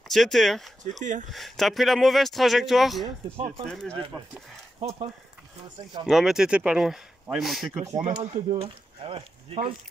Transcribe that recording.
T'y étais, hein. T'y étais, hein. T'as pris la mauvaise trajectoire. C'est propre, hein. Mais je l'ai pas fait. Propre, hein. Non, mais t'étais pas loin. Ouais, il manquait que 3 mètres. 42, hein. Ah ouais. 30.